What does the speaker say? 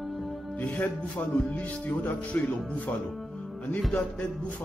The herd buffalo leads the other trail of buffalo, and if that herd buffalo